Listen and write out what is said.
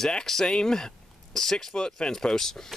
Exact same 6-foot fence posts.